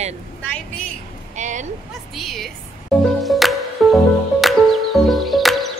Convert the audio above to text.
Diving. And? What's this?